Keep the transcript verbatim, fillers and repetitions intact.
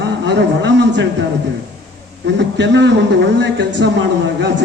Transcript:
ಆದ್ರೆ ಒಳ ಮನ್ಸು ಹೇಳ್ತಾ ಇರುತ್ತೆ. ಒಂದು ಕೆಲವು ಒಂದು ಒಳ್ಳೆ ಕೆಲಸ ಮಾಡಿದಾಗ.